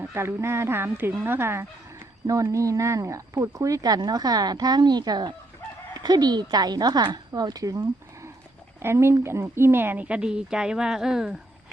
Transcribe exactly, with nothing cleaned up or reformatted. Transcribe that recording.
กรุณาถามถึงเนาะค่ะ โน่นนี่นั่นก็พูดคุยกันเนาะค่ะทางนี้ก็ คือดีใจเนาะค่ะเว้าถึง แอดมินกันอีแม่นี่ก็ดีใจว่า เออ